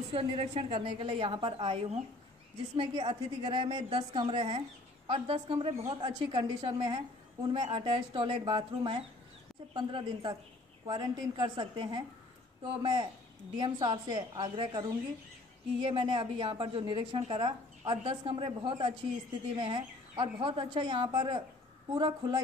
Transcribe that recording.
इसका निरीक्षण करने के लिए यहाँ पर आई हूँ, जिसमें कि अतिथि गृह में 10 कमरे हैं और 10 कमरे बहुत अच्छी कंडीशन में हैं। उनमें attach toilet bathroom है। से 15 दिन तक क्वारंटीन कर सकते हैं। तो मैं डीएम साहब से आग्रह करूँगी कि ये मैंने अभी यहाँ पर जो निरीक्षण करा और 10 कमरे बहुत अच्छी स्थिति में हैं और बहुत अच्छा यहाँ पर पूरा खुला।